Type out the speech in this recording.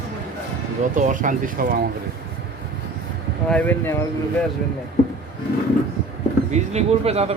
যত অশান্তি সব আমাদের। আইবেন না, আমার গ্রুপে আসবেন না। বিজলি গ্রুপে যাতে।